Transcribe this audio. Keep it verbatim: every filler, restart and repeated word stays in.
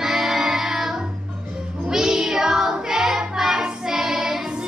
We all have five senses.